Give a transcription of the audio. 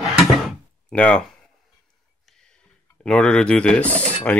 Now, in order to do this, I